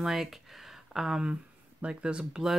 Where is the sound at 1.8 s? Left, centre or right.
Right.